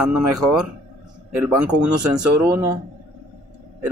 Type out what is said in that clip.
Mejor. El banco 1 sensor 1. El